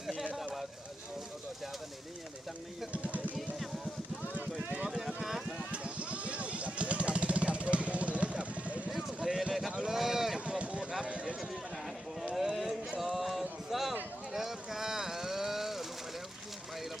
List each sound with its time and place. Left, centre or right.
2.9 s vehicle: right
4.7 s vehicle: right
4.9 s vehicle: centre
5.7 s vehicle: right
9.2 s a sound: centre
10.0 s run: centre
10.6 s a sound: right
11.0 s run: right
12.3 s a sound: centre